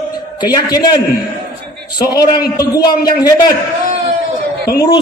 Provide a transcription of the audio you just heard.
Keyakinan seorang peguam yang hebat, pengurus.